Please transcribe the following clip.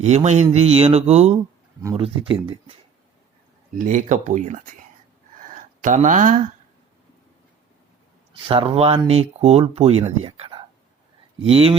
ఏమైంది? ఏనుగు మృతి చెందింది, లేకపోయినది, తన సర్వాన్ని కోల్పోయినది. అక్కడ ఏమి